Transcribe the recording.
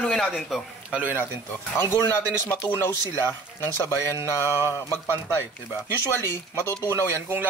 Haluin natin to. Haluin natin to. Ang goal natin is matunaw sila ng sabay and magpantay, diba? Usually, matutunaw yan kung